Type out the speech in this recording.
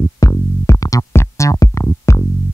(no speech)